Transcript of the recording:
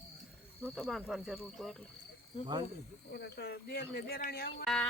નહોતો બાંધવાની જરૂર તો એટલે હું તો ઓલા તો દેર ને દેરાણી આવવા.